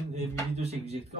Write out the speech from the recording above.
Bir video çekecektik.